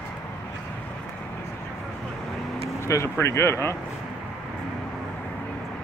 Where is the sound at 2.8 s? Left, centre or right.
Left.